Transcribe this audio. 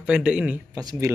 Pendek ini 49.